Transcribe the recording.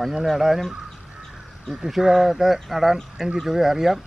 മഞ്ഞൾ നടാനും ഈ കൃഷികളൊക്കെ നടാൻ എനിക്ക് ചൊവ്വേ അറിയാം.